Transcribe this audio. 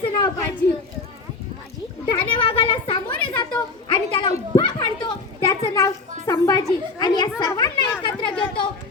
नाव बाजी. ढाण्या वाघाला सामोरे जातो आणि त्याला उभा पाडतो, त्याचं नाव संभाजी. आणि या सर्वांना एकत्र घेतो.